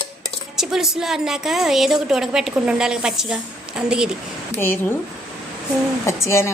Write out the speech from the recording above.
పచ్చి పులుసులో అన్నాక ఏదో ఒకటి ఉడకబెట్టకుండా ఉండాలి పచ్చిగా, అందుకు ఇది. పేరు పచ్చిగానే.